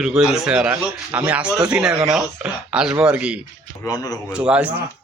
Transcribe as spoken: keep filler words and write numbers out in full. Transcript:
শুরু করে দিচ্ছে ওরা। আমি আসতেছি না এখনো, আসবো আর কি। তো গাইস।